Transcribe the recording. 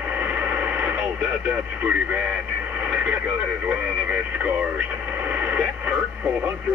Oh, that's pretty bad because it's one of the best cars. That hurtful hunter.